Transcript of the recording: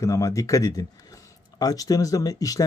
Ama dikkat edin. Açtığınızda işlem.